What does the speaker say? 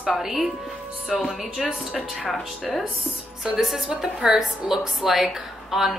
Crossbody. So let me just attach this. So this is what the purse looks like on